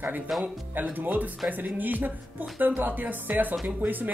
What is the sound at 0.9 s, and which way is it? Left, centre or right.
Speech, right.